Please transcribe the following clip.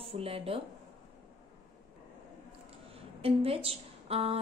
Full adder, in which